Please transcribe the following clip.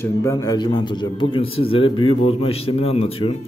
Ben Ercüment Hoca. Bugün sizlere büyü bozma işlemini anlatıyorum.